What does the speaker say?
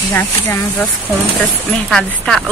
Já fizemos as compras, o mercado está